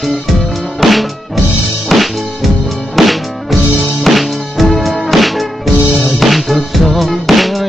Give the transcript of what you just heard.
Ka song.